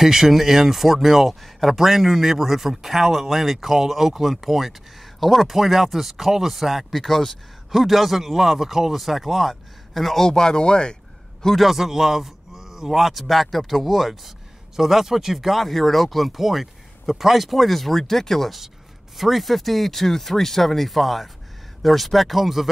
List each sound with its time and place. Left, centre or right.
0.0 s speech: centre
1.4 s speech: centre
1.8 s speech: centre
10.2 s speech: left
11.5 s speech: centre
15.6 s speech: centre
19.1 s speech: centre